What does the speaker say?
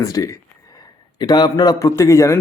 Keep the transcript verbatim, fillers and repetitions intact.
Day, এটা আপনারা প্রত্যেকেই জানেন।